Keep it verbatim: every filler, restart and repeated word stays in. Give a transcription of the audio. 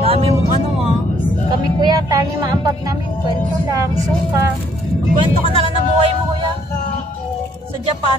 Dami mong ano ah. Kami kuya, tangi maambag namin. Kwento lang, suka. Magkwento ka na lang ng buhay mo, kuya. Sa Japan.